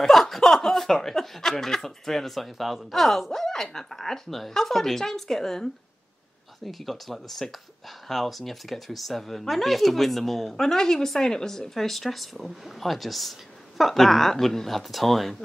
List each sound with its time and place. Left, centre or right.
0.0 s a woman's voice: centre